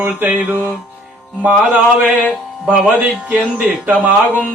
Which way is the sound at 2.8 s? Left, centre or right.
Right.